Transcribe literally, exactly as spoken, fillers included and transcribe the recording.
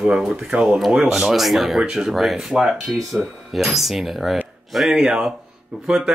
Uh, what they call an oil, An oil slinger, slinger, which is a right. big flat piece of... Yeah, I've seen it, right. But anyhow, we put that.